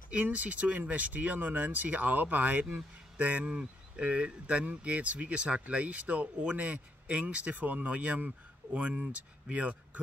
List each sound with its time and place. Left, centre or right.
0.2 s speech: right
3.4 s speech: right